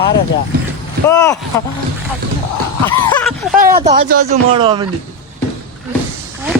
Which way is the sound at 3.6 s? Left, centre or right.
Right.